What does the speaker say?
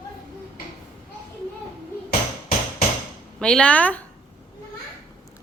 மயிலா.